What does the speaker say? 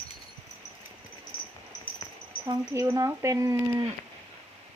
ทองทิวน้องเป็น